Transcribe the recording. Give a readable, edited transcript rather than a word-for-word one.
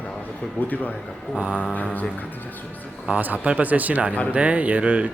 나와서 그걸 모듈화 해갖고 다 이제 같은 샤시로 쓸 거예요. 아, 488 섀시는 아닌데 얘를.